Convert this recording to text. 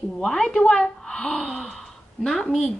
Why do I, not me.